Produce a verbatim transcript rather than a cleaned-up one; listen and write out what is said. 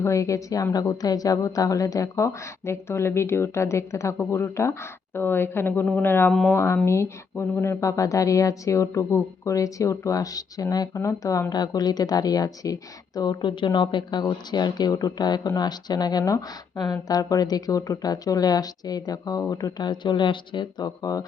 হয়ে গেছি। আমরা কোথায় যাব তাহলে দেখো, দেখতে হলে ভিডিওটা দেখতে থাকো পুরোটা। তো এখানে গুনগুনের আম্মু, আমি, গুনগুনের পাপা দাঁড়িয়ে আছি। অটো বুক করেছি, অটো আসছে না এখনও। তো আমরা গলিতে দাঁড়িয়ে আছি, তো অটোর জন্য অপেক্ষা করছি আর কি, অটোটা এখনও আসছে না কেন। তারপরে দেখি অটোটা চলে আসছে। এই দেখো অটোটা চলে আসছে। তখন।